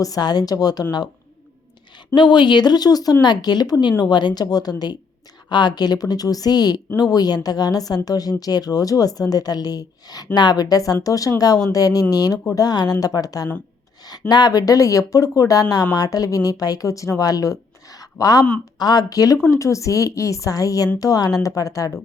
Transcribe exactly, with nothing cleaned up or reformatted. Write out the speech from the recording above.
సాధించబోతున్నావు. నువ్వు ఎదురు చూస్తున్న గెలుపు నిన్ను వరించబోతుంది. ఆ గెలుపును చూసి నువ్వు ఎంతగానో సంతోషించే రోజు వస్తుంది తల్లి. నా బిడ్డ సంతోషంగా ఉంది అని నేను కూడా ఆనందపడతాను. నా బిడ్డలు ఎప్పుడు కూడా నా మాటలు విని పైకి వచ్చిన వాళ్ళు ఆ ఆ గెలుపును చూసి ఈ సాయి ఎంతో ఆనందపడతాడు.